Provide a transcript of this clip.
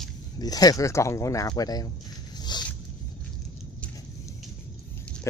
Đi theo cái con nào về đây không?